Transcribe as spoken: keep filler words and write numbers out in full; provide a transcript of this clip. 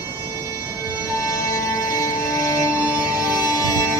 (no speech)